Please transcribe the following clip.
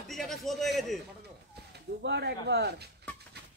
শোধ হয়ে গেছে। দুবার একবার।